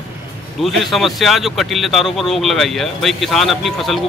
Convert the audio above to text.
दूसरी समस्या जो कटीले तारों पर रोक लगाई है, भाई किसान अपनी फसल को।